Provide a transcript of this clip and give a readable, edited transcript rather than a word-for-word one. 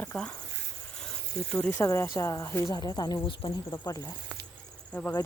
का ही तुरी सगळ्या अशा हे झाल्यात आणि ऊस पण इकडं पडला. हे बघा.